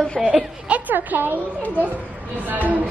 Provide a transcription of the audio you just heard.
It's okay. You can just.